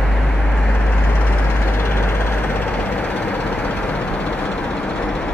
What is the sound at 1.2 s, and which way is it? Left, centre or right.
Vehicle, left.